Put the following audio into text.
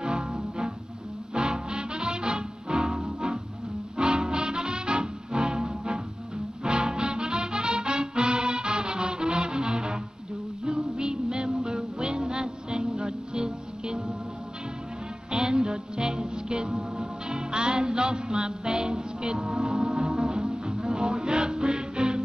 Do you remember when I sang a tisket and a tasket? I lost my basket. Oh, yes, we did.